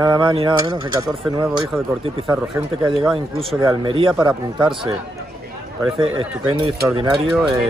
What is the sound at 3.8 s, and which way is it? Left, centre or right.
Speech, centre.